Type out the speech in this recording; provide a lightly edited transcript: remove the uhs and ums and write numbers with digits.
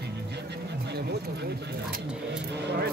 De muchos, muchos.